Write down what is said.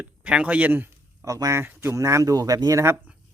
แผงคอยเย็นออกมาจุ่มน้ำดูแบบนี้นะครับ